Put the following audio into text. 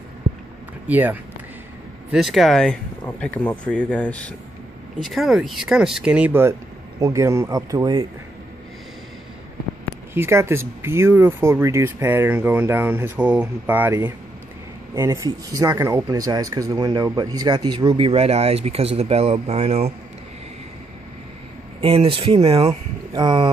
Yeah, this guy, I'll pick him up for you guys. He's kind of skinny, but we'll get him up to weight. He's got this beautiful reduced pattern going down his whole body. And if he's not going to open his eyes because of the window, but he's got these ruby red eyes because of the Bella albino. And this female,